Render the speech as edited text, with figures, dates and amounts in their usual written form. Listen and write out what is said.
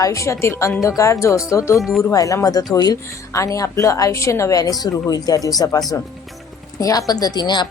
आयुष्यातील अंधकार जो असतो तो दूर व्हायला मदत होईल आणि आपलं आयुष्य नव्याने सुरू होईल त्या दिवसापासून. या पद्धतीने.